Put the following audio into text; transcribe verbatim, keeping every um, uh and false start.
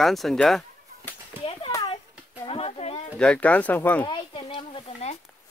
Alcanzan ya. Tenemos que tener. Ya alcanzan, Juan. Seis tenemos que tener.